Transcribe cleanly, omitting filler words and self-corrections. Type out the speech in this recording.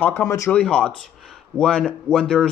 How come it's really hot when